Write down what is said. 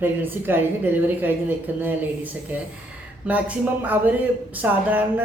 Pregnancy കഴിഞ്ഞ് delivery കഴിഞ്ഞ് നിൽക്കുന്ന ലേഡീസൊക്കെ മാക്സിമം അവർ സാധാരണ.